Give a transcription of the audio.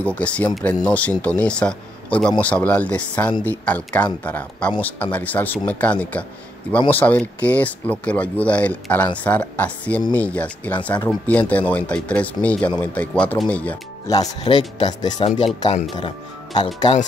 Que siempre nos sintoniza. Hoy vamos a hablar de Sandy Alcántara. Vamos a analizar su mecánica y vamos a ver qué es lo que lo ayuda a él a lanzar a 100 millas y lanzar rompiente de 93 millas, 94 millas. Las rectas de Sandy Alcántara alcanzan